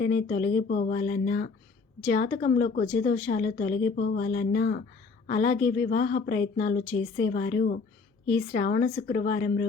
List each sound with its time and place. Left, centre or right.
0.0 s a woman's voice: left